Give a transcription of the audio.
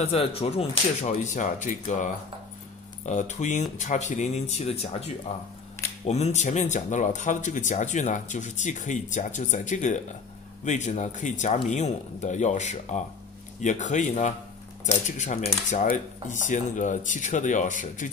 再着重介绍一下这个秃鹰 XP007的夹具啊。我们前面讲到了，它的这个夹具呢，就是既可以夹，就在这个位置呢可以夹民用的钥匙啊，也可以呢在这个上面夹一些那个汽车的钥匙。这。